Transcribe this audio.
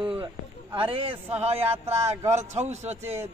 अरे सहयात्रा गर्छौ सोचे।